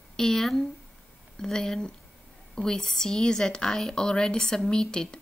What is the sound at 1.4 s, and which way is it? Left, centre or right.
Speech, centre.